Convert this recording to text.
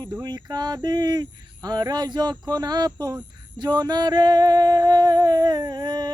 শুধুই কাঁদি হারাই যখন আপন জনারে।